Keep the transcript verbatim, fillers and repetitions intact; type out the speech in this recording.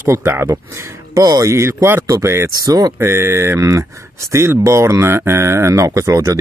Ascoltato. Poi il quarto pezzo, ehm, Stillborn, eh, no, questo l'ho già detto.